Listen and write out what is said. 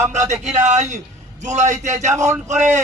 আমরা দেখি নাই জুলাইতে যেমন করে।